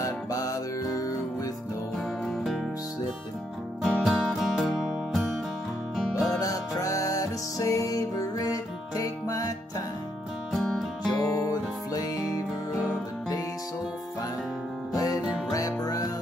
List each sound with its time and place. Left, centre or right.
0.0 s music: left
2.2 s music: centre
3.8 s music: centre
6.4 s music: left
10.5 s music: centre
11.1 s music: left
11.3 s music: left
14.9 s music: left